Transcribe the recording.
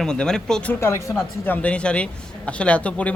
মধ্যে মানে প্রচুর কালেকশন আছে জামদানি শাড়ি। আসলে এত পরিমাণ।